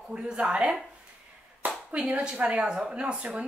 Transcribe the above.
Curiosare, quindi non ci fate caso, le nostre condizioni.